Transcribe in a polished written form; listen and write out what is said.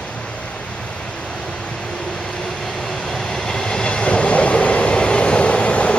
(no speech)